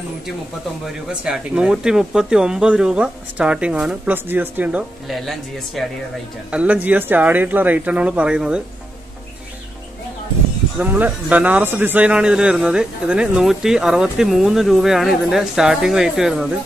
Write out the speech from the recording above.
139 രൂപ സ്റ്റാർട്ടിംഗ്. 139 രൂപ സ്റ്റാർട്ടിംഗ് ആണ്. പ്ലസ് GST ഉണ്ടോ? ഇല്ല, എല്ലാം GST add ചെയ്ത റേറ്റ് ആണ്. എല്ലാം GST add ചെയ്തിട്ടുള്ള റേറ്റ് ആണ് നമ്മൾ പറയുന്നത്. നമ്മൾ ബനാറസ് ഡിസൈൻ ആണ് ഇതിൽ വരുന്നത്. ഇതിന് 163 രൂപയാണ് ഇതിന്റെ സ്റ്റാർട്ടിംഗ് റേറ്റ് വരുന്നത്.